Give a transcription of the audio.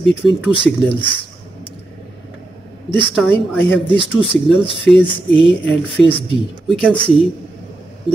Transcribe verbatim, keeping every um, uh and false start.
Between two signals. This time I have these two signals, phase A and phase B. We can see.